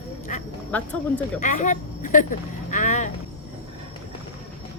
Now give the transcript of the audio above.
맞춰본 적이 없어. 아핫. 아.